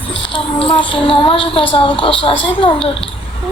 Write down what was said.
Tamam, ne yapayım? Normal sağlıklı olsaydın olurdu.